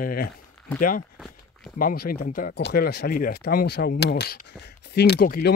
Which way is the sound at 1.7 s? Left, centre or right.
Left.